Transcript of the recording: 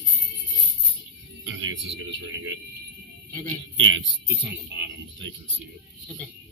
I think it's as good as we're gonna get. Okay. Yeah, it's on the bottom, but they can see it. Okay.